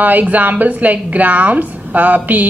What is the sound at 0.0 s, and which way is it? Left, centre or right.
Speech, right.